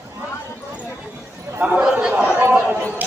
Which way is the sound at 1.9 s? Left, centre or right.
Centre.